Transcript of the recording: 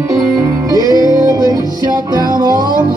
Yeah, they shut down all the